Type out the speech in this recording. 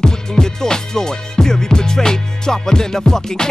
Quick in your thoughts flawed. Fury portrayed, sharper than a fucking.